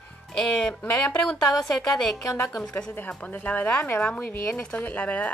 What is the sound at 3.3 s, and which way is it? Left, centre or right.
Speech, left.